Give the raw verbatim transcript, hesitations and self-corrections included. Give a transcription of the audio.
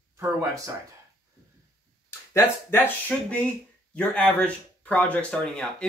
per website. That's, that should be your average project starting out.